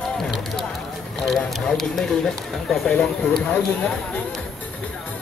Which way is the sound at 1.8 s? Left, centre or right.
Centre.